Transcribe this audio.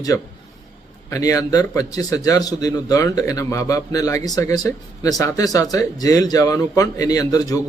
મુજબ આની અંદર 25,000 સુધીનો દંડ એના મા બાપને લાગી શકે છે અને સાથે સાથે જેલ જવાનું પણ એની અંદર જોગવાઈ.